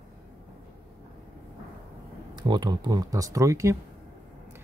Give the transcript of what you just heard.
Вот он, пункт настройки.